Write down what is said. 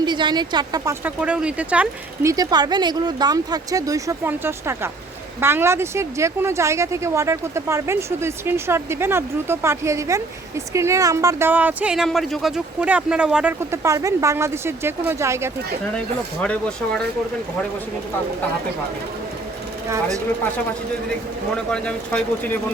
ডিজাইনের চারটা পাঁচটা করেও নিতে চান, নিতে পারবেন। এগুলোর দাম থাকছে 250 টাকা। বাংলাদেশের যে কোনো জায়গা থেকে অর্ডার করতে পারবেন, শুধু স্ক্রিনশট দিবেন আর দ্রুত পাঠিয়ে দিবেন। স্ক্রিনে নাম্বার দেওয়া আছে, এই নাম্বারে যোগাযোগ করে আপনারা অর্ডার করতে পারবেন বাংলাদেশের যে কোনো জায়গা থেকে। আপনারা এগুলো ঘরে বসে অর্ডার করবেন, ঘরে বসে কিন্তু কাপড়টা হাতে পাবেন। আর এগুলোর পাশাপাশি যদি মনে করেন যে আমি 6 কুচি নেবো।